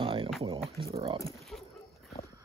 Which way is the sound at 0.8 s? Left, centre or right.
Centre.